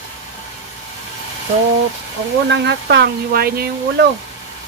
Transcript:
So, ang unang hakbang, hiwain niyo yung ulo.